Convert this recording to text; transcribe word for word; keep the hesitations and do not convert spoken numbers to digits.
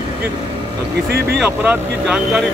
कि किसी भी अपराध की जानकारी।